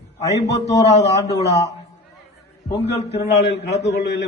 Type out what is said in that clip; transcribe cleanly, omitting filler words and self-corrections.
51வது ஆண்டு விழா பொங்கல் திருநாளில் கலந்து கொள்வதில்.